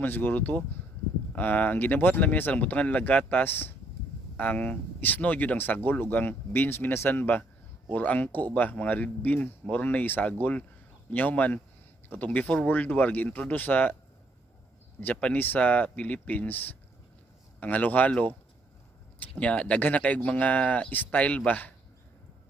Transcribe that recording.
Man siguro to. Ang ginabuhat lang minasan, butangan nila gatas, ang snow gyud ang sagol ug ang beans minasan ba or angko ba, mga red bean mao na isagol. Unya human katong before World War, gi-introduce sa Japanese sa Philippines ang halo-halo. Nya daghan na kay mga style ba.